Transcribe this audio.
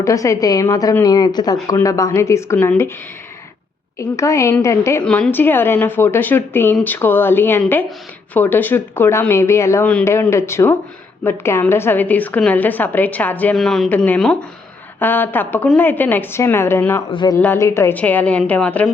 Photos అయితే ఏమాత్రం నేనైతే తగ్గకుండా బాగానే తీసుకున్నాండి. ఇంకా ఏంటంటే మంచిగా ఎవరైనా ఫోటోషూట్ తీయించుకోవాలి అంటే ఫోటోషూట్ కూడా మేబీ ఎలా ఉండే ఉండొచ్చు. బట్ కెమెరాస్ అవి తీసుకుని వెళ్తే సపరేట్ ఛార్జ్ ఏమైనా ఉంటుందేమో. తప్పకుండా అయితే నెక్స్ట్ టైం ఎవరైనా వెళ్ళాలి, ట్రై చేయాలి అంటే మాత్రం.